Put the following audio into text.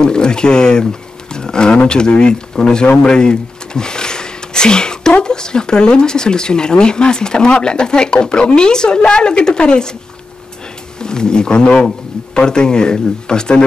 Es que anoche te vi con ese hombre y... Sí, todos los problemas se solucionaron. Es más, estamos hablando hasta de compromiso, Lalo, ¿qué te parece? ¿Y cuándo parten el pastel de